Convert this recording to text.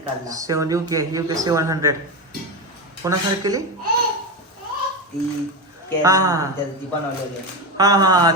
काढला. 7 UK 700 कोणासारखी केली? ती हा. ती बनवलेली. हा.